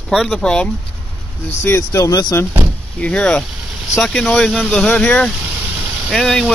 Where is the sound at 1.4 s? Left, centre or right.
Left.